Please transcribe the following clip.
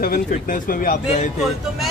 7 fitness में भी आप गए थे। तो मैं।